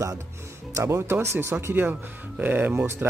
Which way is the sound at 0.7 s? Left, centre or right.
Right.